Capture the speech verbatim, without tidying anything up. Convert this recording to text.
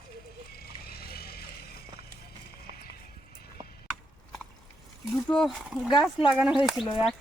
দুটো গাছ লাগানো হয়েছিল, এক।